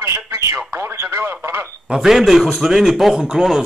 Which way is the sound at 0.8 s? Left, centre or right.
Right.